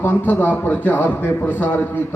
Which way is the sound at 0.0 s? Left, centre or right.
Left.